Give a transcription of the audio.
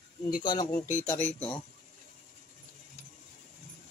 Hindi ko alam kung kita rito.